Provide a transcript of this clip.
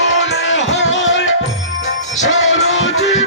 হয় সরজি।